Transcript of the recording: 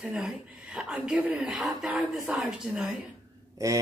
Tonight. I'm giving it a half hour massage tonight.